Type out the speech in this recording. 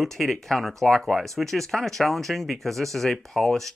Rotate it counterclockwise, which is kind of challenging because this is a polished